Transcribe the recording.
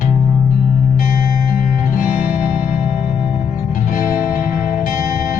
(no speech)